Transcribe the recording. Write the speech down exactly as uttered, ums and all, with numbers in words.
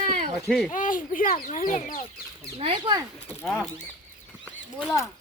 નથી. નહીં કોઈ. હા. બોલો.